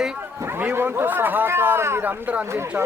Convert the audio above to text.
మీ వంతు సహకారం మీరు అందరూ అందించాలి.